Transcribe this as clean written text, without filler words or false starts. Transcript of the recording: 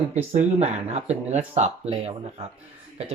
ไปซื้อมานะครับ เป็นเนื้อสับแล้วนะครับ ก็จะ